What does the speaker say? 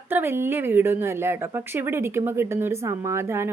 അത്ര വലിയ വീടൊന്നും അല്ല കേട്ടോ. പക്ഷെ ഇവിടെ ഇരിക്കുമ്പോൾ കിട്ടുന്ന ഒരു സമാധാനം.